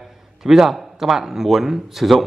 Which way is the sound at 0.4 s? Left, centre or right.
Centre.